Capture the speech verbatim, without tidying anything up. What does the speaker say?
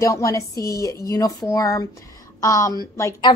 Don't want to see uniform, um, like every